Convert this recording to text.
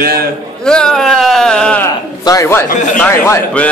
Sorry, what? Sorry, what?